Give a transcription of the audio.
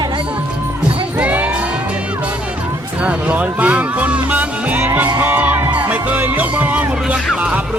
ใช่มันร้อนจริง บางคนมั่งมีเงินทอง ไม่เคยเลี้ยวมองเรื่องบาป